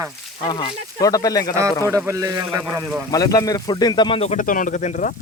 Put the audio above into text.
ఆహా. తోటపల్లి వెంకటాపురం. తోటపల్లి వెంకటాపురంలో. మళ్ళీ ఎట్లా మీరు ఫుడ్ ఇంతమంది ఒకటితో వండుక తింటారా?